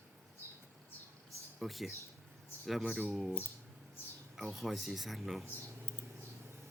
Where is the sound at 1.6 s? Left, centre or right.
Centre.